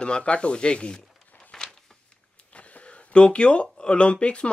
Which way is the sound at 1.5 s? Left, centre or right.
Centre.